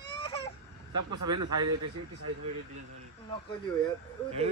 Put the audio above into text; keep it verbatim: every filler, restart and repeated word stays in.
सबको सब हेर्न साइज, यति यति साइज, यति डिजाइन छ। नक्कली हो यार।